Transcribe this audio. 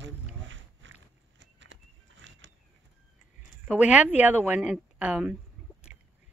Hope not. But we have the other one, and